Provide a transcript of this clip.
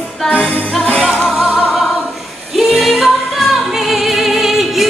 不及而覺得未。